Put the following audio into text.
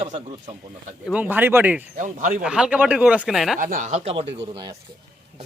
Growth সম্পন্ন থাকবে এবং ভারী বডির। এবং ভারী বডি। হালকা বডির গরু আজকে নাই না? না, হালকা বডির গরু নাই আজকে।